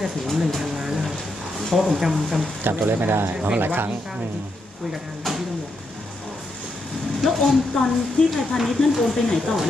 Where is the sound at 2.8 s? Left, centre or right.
Right.